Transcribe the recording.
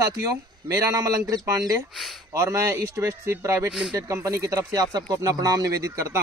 साथियों, मेरा नाम अलंकृत पांडे और मैं East West Seed Private Limited company की तरफ से आप सबको अपना प्रणाम निवेदित करता।